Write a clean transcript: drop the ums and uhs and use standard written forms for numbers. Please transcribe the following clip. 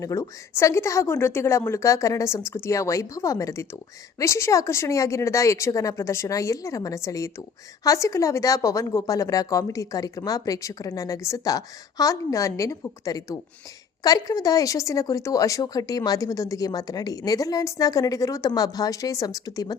ಸಂಗೀತ ಹಾಗೂ ನೃತ್ಯಗಳ ಮೂಲಕ ಕನ್ನಡ ಸಂಸ್ಕೃತಿಯ ವೈಭವ ಮೆರೆದಿತು. ವಿಶೇಷ ಆಕರ್ಷಣೆಯಾಗಿ ನಡೆದ ಯಕ್ಷಗಾನ ಪ್ರದರ್ಶನ ಎಲ್ಲರ ಮನಸೆಳೆಯಿತು. ಹಾಸ್ಯ ಕಲಾವಿದ ಪವನ್ ಗೋಪಾಲ್ ಅವರ ಕಾಮಿಡಿ ಕಾರ್ಯಕ್ರಮ ಪ್ರೇಕ್ಷಕರನ್ನ ನಗಿಸುತ್ತಾ ಹಾಲಿನ ನೆನಪು ತರಿತು. ಕಾರ್ಯಕ್ರಮದ ಯಶಸ್ಸಿನ ಕುರಿತು ಅಶೋಕ್ ಹಟ್ಟಿ ಮಾಧ್ಯಮದೊಂದಿಗೆ ಮಾತನಾಡಿ, ನೆದರ್ಲ್ಯಾಂಡ್ಸ್ನ ಕನ್ನಡಿಗರು ತಮ್ಮ ಭಾಷೆ, ಸಂಸ್ಕೃತಿ ಮತ್ತು